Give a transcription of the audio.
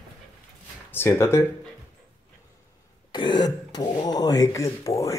Siéntate. Good boy, good boy.